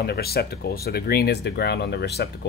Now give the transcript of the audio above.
On the receptacle. So the green is the ground on the receptacle.